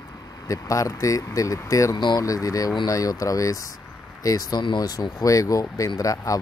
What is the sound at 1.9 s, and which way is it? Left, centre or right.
Speech, left.